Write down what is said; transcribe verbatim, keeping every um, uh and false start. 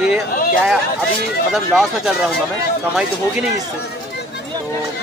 ये क्या है अभी मतलब लॉस में चल रहा हूँ मैं, कमाई तो होगी नहीं इससे। तो।